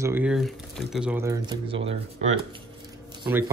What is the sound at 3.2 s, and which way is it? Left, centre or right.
Speech, centre.